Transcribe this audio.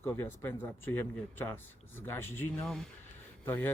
Spędza przyjemnie czas z gaździną. To jest.